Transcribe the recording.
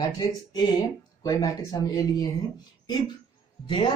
Matrix A, कोई matrix हम ए लिए हैं, if there.